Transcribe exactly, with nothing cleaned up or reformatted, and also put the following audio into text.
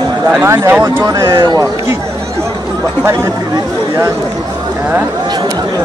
Zamani aho cholewa. Ba electric yangu. Eh?